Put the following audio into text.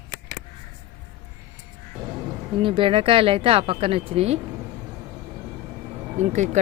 ఇన్ని బెండకాయలు అయితే ఆ పక్కన వచ్చినాయి. ఇంకా ఇక్కడ.